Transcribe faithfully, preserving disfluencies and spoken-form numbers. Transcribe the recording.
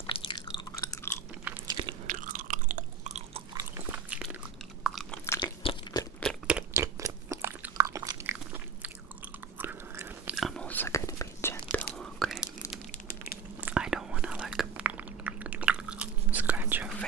I'm also gonna be gentle, okay? I don't wanna like scratch your face.